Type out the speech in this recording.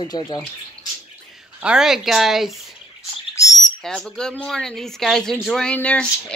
Jojo. All right, guys. Have a good morning. These guys enjoying their